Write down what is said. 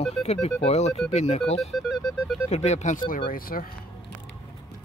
It could be foil, it could be nickel, it could be a pencil eraser.